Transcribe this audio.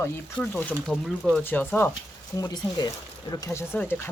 이 풀도 좀 더 묽어져서 국물이 생겨요. 이렇게 하셔서 이제.